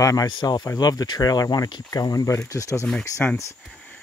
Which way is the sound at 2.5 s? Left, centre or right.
Left.